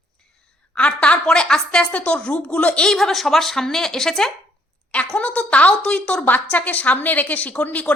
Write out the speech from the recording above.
আর তারপরে আস্তে আস্তে তোর রূপগুলো এইভাবে সবার সামনে এসেছে। এখনও তো তাও তুই তোর বাচ্চাকে সামনে রেখে শিখণ্ডী করে।